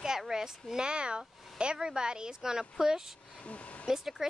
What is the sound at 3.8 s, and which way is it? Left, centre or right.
Speech, centre.